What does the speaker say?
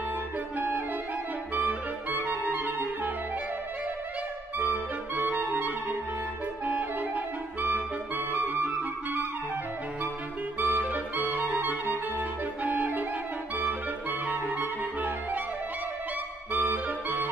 (no speech)